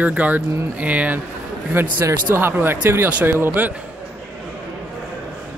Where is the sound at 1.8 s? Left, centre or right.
Right.